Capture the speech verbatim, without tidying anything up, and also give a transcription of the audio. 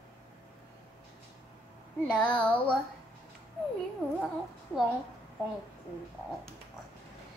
No.